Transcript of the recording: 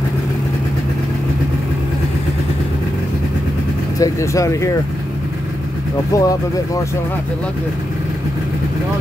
Take this out of here. I'll pull it up a bit more so I don't have to lug the dog.